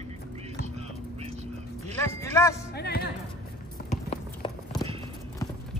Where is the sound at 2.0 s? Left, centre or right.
Centre.